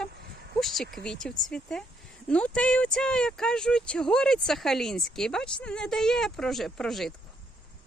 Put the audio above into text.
Кущик квітів цвіте. Ну, та й оця, як кажуть, горець сахалінський, бачите, не дає прожитку.